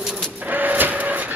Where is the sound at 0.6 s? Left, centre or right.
Right.